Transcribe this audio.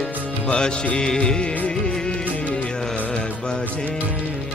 বাঁশি আর বাজে।